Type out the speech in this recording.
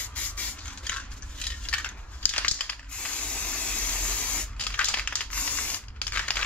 (no speech)